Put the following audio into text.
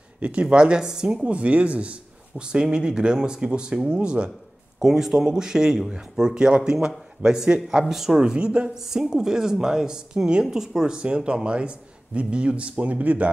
Equivale a 5 vezes os 100 miligramas que você usa com o estômago cheio, porque ela vai ser absorvida 5 vezes mais, 500% a mais de biodisponibilidade.